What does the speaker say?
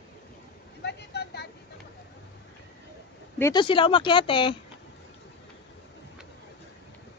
Diba dito ang daan dito? Dito sila umakyat eh.